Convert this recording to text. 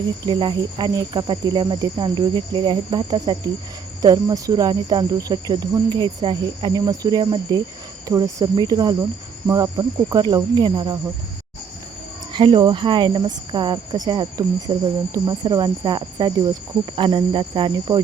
घेतलेला आहे आणि एका पातेल्यामध्ये तांदूळ घेतलेले आहेत भातासाठी. तर मसूर आणि तांदूळ स्वच्छ धुवून घ्यायचं आहे आणि मसुऱ्यामध्ये थोडंसं मीठ घालून मग आपण कुकर लावून घेणार आहोत. हॅलो, हाय, नमस्कार. कसे आहात तुम्ही सर्वजण? तुम्हा सर्वांचा आजचा दिवस खूप आनंदाचा आणि